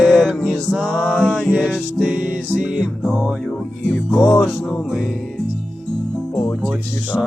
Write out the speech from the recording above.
Знаєш, ти зі мною і в кожну мить потішаєш.